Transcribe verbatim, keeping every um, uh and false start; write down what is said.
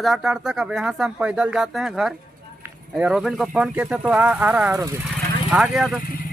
बाजार टाड़ तक। अब यहाँ से हम पैदल जाते हैं घर। ये रोबिन को फोन किए थे तो आ, आ रहा है रोबिन, आ गया दोस्तों।